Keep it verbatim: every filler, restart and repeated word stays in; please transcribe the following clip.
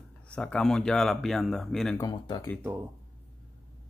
Sacamos ya las viandas. Miren cómo está aquí todo.